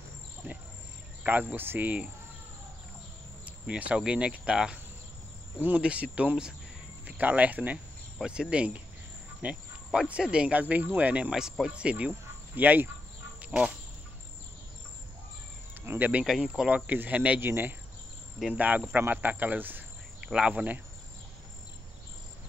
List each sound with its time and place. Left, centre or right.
1.5 s speech: right
3.4 s speech: centre
13.4 s a sound: centre
15.8 s cricket: right
16.3 s speech: centre
16.6 s speech: centre